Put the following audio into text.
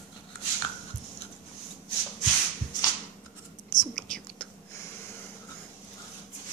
So cute.